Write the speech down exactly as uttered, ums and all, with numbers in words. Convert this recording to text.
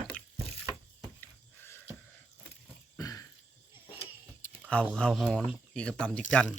ข้าวข้าวหอนกินกับตำจิกจัน